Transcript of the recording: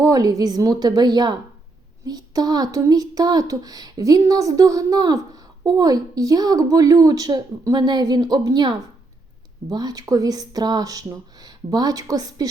Волі візьму тебе я. Мій тату, мій тату, він нас догнав. Ой, як болюче мене він обняв. Батькові страшно, батько спішить.